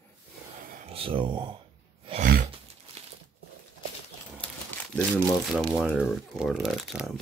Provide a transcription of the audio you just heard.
So, this is a muffin I wanted to record last time.